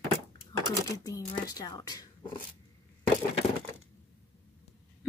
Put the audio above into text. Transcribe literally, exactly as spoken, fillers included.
I'll go get the rest out.